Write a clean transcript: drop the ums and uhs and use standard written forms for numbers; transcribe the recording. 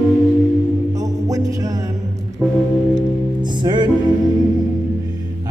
Of which I'm certain.